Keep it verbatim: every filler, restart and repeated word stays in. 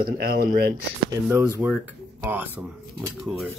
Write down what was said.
With an Allen wrench, and those work awesome with coolers.